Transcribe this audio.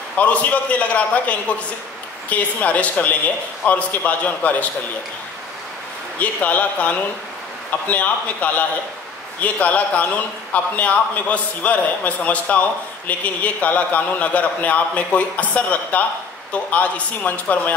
और उसी वक्त ये लग रहा था कि इनको किसी केस में अरेस्ट कर लेंगे और उसके बाद जो उनको अरेस्ट कर लिया गया। ये काला कानून अपने आप में काला है, ये काला कानून अपने आप में बहुत सीवर है, मैं समझता हूँ। लेकिन ये काला कानून अगर अपने आप में कोई असर रखता तो आज इसी मंच पर मैं।